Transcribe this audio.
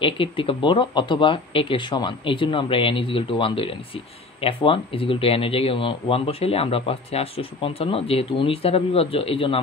একের থেকে বড় অথবা একের সমান, এই জন্য আমরা N is equal to 1 ধরে নিছি। F1 is equal to N এর জায়গায় 1 বসাইলে আমরা পাচ্ছি 855, যেহেতু 19 দ্বারা বিভাজ্য এই জন্য।